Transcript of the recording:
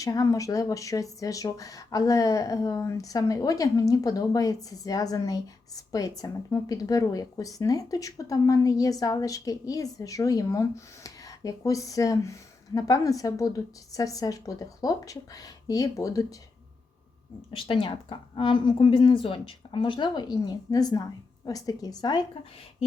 Ще, можливо, щось зв'яжу. Але саме одяг мені подобається зв'язаний спицями. Тому підберу якусь ниточку, там в мене є залишки, і зв'яжу йому якусь, напевно, це все ж буде хлопчик і будуть штанятка, комбінезончик, а можливо і ні, не знаю. Ось такий зайка.